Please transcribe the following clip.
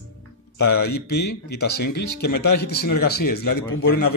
Τα EP ή τα singles και μετά έχει τις συνεργασίες. Δηλαδή που μπορεί να βρει.